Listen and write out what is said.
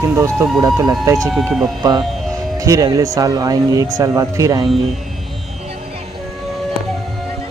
लेकिन दोस्तों बुरा तो लगता ही है क्योंकि बप्पा फिर अगले साल आएंगे, एक साल बाद फिर आएंगे।